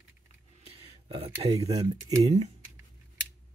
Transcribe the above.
Peg them in.